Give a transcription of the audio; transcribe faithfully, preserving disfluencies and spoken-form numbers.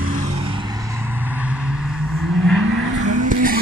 (no speech)